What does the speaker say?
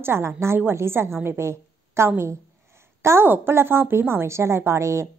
ကြာလာနိုင်ဝက်45မိနစ်ပဲ။ကောင်းပြီ။ကားကိုပလက်ဖောင်းဘေးမှာပဲရပ်လိုက်ပါတယ်။